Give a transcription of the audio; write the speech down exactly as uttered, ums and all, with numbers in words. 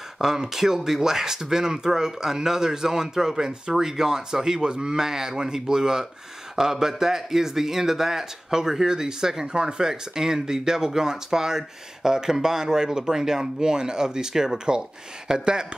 Um, killed the last Venomthrope, another Zoanthrope, and three Gaunts. So he was mad when he blew up. Uh, but that is the end of that. Over here, the second Carnifex and the Devil Gaunts fired. Uh, combined, were able to bring down one of the Scarab Occult. At that point,